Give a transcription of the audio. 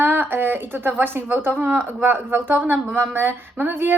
I to ta właśnie gwałtowna, gwałtowna, bo mamy wiele.